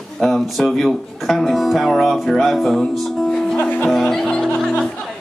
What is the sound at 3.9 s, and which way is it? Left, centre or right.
Music, centre.